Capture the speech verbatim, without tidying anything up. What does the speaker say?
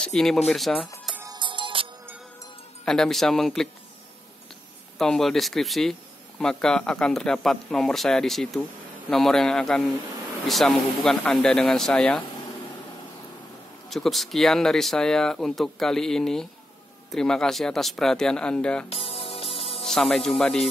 Ini pemirsa, Anda bisa mengklik tombol deskripsi, maka akan terdapat nomor saya di situ, nomor yang akan bisa menghubungkan Anda dengan saya. Cukup sekian dari saya untuk kali ini. Terima kasih atas perhatian Anda. Sampai jumpa di